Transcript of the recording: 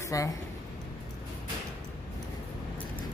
Bro.